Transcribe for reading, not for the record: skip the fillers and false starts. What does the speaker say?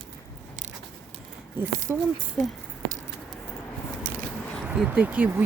І сонце, і такі.